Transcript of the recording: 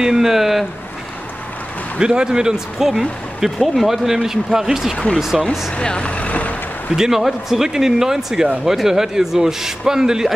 Wird heute mit uns proben. Wir proben heute nämlich ein paar richtig coole Songs. Ja. Wir gehen mal heute zurück in die 90er. Heute hört ihr so spannende Lieder.